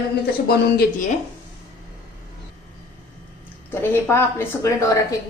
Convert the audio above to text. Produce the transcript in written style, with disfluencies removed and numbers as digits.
मी तसे बनवून घेते. तर हे पहा, आपले सगळे डोरा केक.